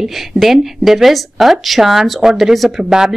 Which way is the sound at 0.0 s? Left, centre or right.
Centre.